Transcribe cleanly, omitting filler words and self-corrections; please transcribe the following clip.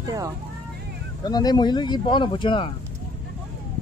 Cov no nej muag ib lub ib pob no puas tsawg na?